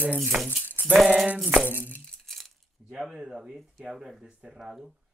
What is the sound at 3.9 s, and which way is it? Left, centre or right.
Speech, centre.